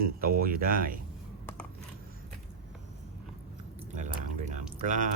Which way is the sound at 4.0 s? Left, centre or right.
Right.